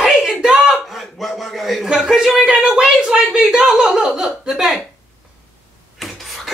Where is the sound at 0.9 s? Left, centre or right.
Centre.